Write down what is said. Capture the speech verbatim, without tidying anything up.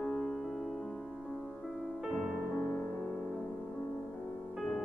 (no speech)